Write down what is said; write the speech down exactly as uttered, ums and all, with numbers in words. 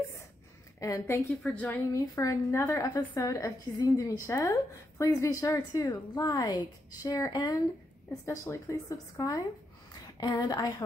And thank you for joining me for another episode of Cuisine de Michel. Please be sure to like, share, and especially please subscribe. And I hope